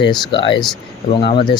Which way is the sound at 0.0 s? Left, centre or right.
Left.